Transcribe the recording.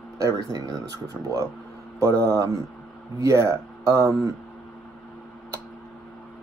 Everything in the description below. But, yeah.